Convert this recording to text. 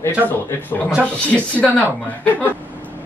エピソード、エピソード。お前必死だな、お前。